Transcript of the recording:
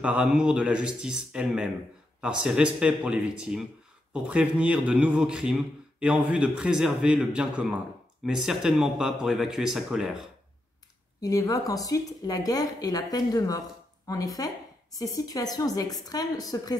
Par amour de la justice elle-même, par ses respects pour les victimes, pour prévenir de nouveaux crimes et en vue de préserver le bien commun, mais certainement pas pour évacuer sa colère. Il évoque ensuite la guerre et la peine de mort. En effet, ces situations extrêmes se présentent.